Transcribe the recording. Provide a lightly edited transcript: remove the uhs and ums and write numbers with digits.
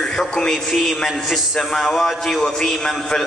الحكم في من في السماوات وفي من في.